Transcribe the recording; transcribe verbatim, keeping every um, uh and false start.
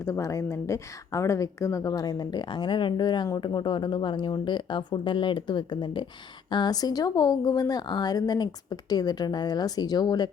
പറയുന്നുണ്ട്, അവിടെ വെക്കുന്നൊക്കെ പറയുന്നുണ്ട്. അങ്ങനെ രണ്ടുപേരും അങ്ങോട്ടും ഇങ്ങോട്ടും ഓരോന്ന് പറഞ്ഞുകൊണ്ട് ആ ഫുഡെല്ലാം എടുത്ത് വെക്കുന്നുണ്ട്. സിജോ പോകുമെന്ന് ആരും തന്നെ എക്സ്പെക്റ്റ് ചെയ്തിട്ടുണ്ടായിരുന്നില്ല. സിജോ പോലും.